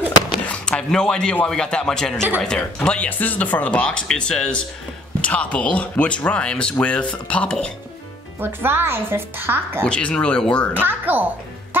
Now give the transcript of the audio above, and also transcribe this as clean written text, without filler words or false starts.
I have no idea why we got that much energy right there. But yes, this is the front of the box. It says Topple, which rhymes with popple. Which rhymes with taco. Which isn't really a word. Taco.